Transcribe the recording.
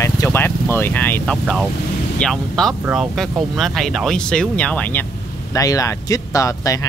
Cho bác 12 tốc độ. Dòng top Pro cái khung nó thay đổi xíu nha các bạn nha. Đây là Twitter T2.